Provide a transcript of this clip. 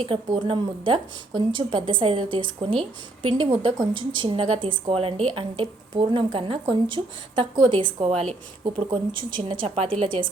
ఇక్కడ పూర్ణం ముద్ద కొంచెం పెద్ద సైజులో తీసుకుని పిండి ముద్ద కొంచెం చిన్నగా తీసుకోవాలండి. అంటే పూర్ణం కన్నా కొంచెం తక్కువ తీసుకోవాలి. ఇప్పుడు కొంచెం చిన్న చపాతీలా.